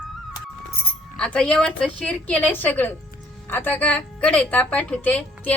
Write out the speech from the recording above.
आता येवाचं शिर केलंय सगळं. आता का कढई तापाट होते. तेल.